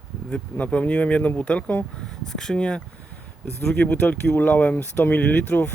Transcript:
Napełniłem jedną butelką skrzynię, z drugiej butelki ulałem 100 ml.